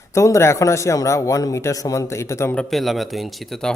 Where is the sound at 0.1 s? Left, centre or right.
Left.